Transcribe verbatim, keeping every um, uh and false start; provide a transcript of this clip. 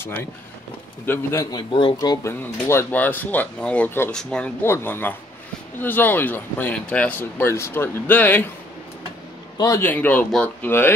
Night. It evidently broke open and bled while I slept. And I woke up this morning with blood in my mouth. This is always a fantastic way to start your day. So I didn't go to work today.